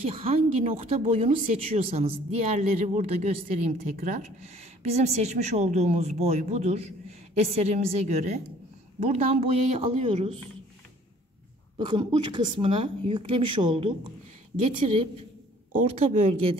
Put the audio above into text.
Hangi nokta boyunu seçiyorsanız, diğerleri burada göstereyim tekrar. Bizim seçmiş olduğumuz boy budur. Eserimize göre. Buradan boyayı alıyoruz. Bakın uç kısmına yüklemiş olduk. Getirip orta bölgede.